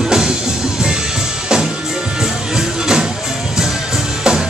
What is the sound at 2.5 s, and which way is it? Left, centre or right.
Music, centre.